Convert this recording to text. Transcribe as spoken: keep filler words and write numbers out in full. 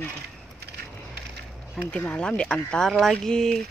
Nanti malam diantar lagi.